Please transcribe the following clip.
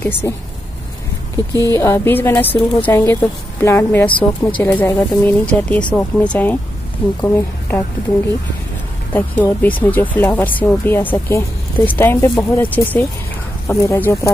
से, क्योंकि बीज बनना शुरू हो जाएंगे तो प्लांट मेरा शौक में चला जाएगा, तो मैं नहीं चाहती ये शौक में जाएं। इनको मैं हटा दूंगी ताकि और भी इसमें जो फ्लावर्स हैं वो भी आ सकें। तो इस टाइम पे बहुत अच्छे से और मेरा जो।